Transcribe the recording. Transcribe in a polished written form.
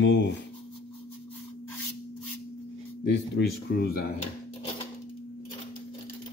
Move these three screws down here.